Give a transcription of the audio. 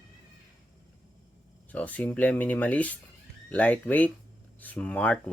So, simple, minimalist, lightweight, smart.